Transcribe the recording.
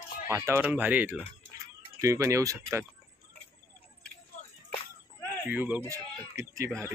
वातावरण भारी आहे इथलं, तुम्ही पण येऊ शकतात. व्ह्यू बघू शकतात किती भारी.